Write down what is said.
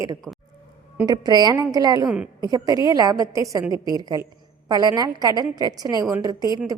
இருக்கும். இன்று பிரயாணங்களாலும் மிகப்பெரிய லாபத்தை சந்திப்பீர்கள். பல நாள் கடன் பிரச்சனை ஒன்று தீர்ந்து.